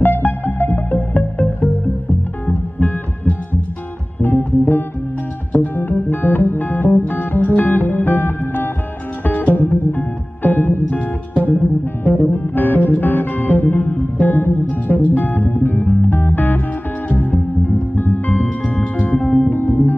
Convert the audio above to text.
(no speech)